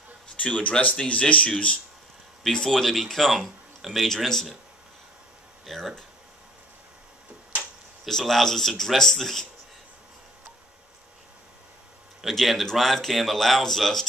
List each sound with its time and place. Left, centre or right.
0.4 s speech: left
2.4 s speech: centre
5.7 s speech: centre
8.0 s speech: centre
12.2 s speech: centre